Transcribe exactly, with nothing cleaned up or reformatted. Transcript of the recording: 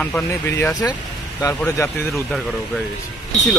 পান নিয়ে বেরিয়ে আসে, তারপরে যাত্রীদের উদ্ধার করা বেরিয়েছে। ছিল।